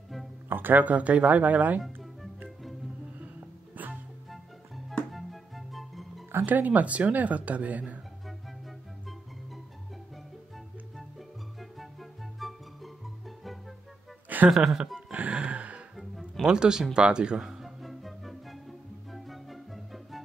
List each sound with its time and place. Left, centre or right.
0.5 s music: right
0.8 s speech: right
3.2 s music: right
4.3 s music: centre
6.4 s speech: right
11.8 s music: centre
14.3 s a sound: right
15.1 s music: right
16.3 s speech: centre
17.4 s music: centre